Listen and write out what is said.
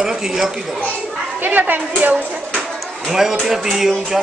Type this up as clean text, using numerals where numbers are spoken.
નથી, એ હકીકત. કેટલા ટાઈમથી એવું છે? હું આવ્યો ત્યારથી એવું ચાલે.